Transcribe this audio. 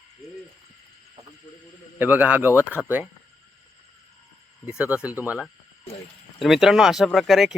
हे बघा, हा गवत खातोय, दिसत असेल तुम्हाला. तर मित्रांनो, अशा प्रकारे.